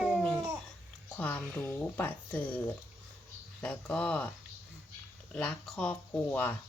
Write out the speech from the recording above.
มีความรู้ประเสริฐ แล้วก็ รักครอบครัว